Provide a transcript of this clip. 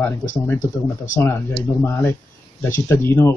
In questo momento per una persona direi normale, da cittadino,